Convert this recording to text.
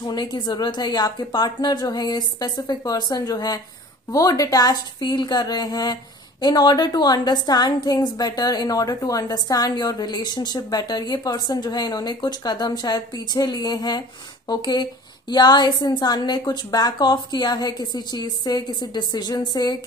होने की जरूरत है, या आपके पार्टनर जो है, ये स्पेसिफिक पर्सन जो है वो डिटैच्ड फील कर रहे हैं। In order to understand things better, in order to understand your relationship better, ये पर्सन जो है इन्होंने कुछ कदम शायद पीछे लिए हैं, ओके, या इस इंसान ने कुछ बैक ऑफ किया है किसी चीज से, किसी डिसीजन से।